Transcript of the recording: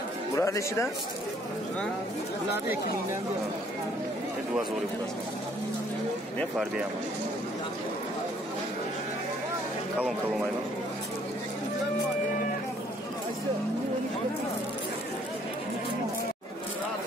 Bular nechidan? Bularni 2000dan. 2000 bo'ladi. Ne farbi ham. Kalon kalon ayman.